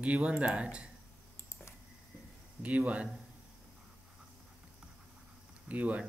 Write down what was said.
Given that, given.